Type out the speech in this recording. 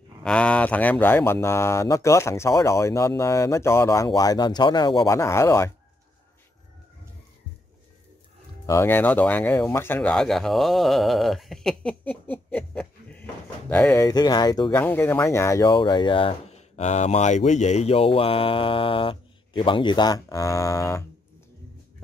Thằng em rể mình nó kết thằng sói rồi nên nó cho đồ ăn hoài nên sói nó qua bển nó ở rồi. Rồi nghe nói đồ ăn cái mắt sáng rỡ kìa. Để thứ hai tôi gắn cái mái nhà vô rồi mời quý vị vô kiểu bằng gì ta.